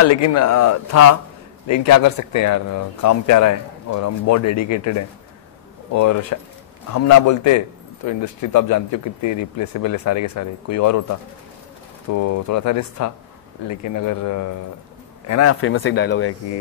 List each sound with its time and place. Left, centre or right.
0.0 s a man's voice: left